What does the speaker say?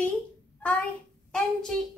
I-N-G.